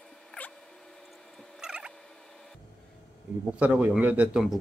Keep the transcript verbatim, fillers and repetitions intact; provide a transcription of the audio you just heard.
여기 목살하고 연결됐던 부분.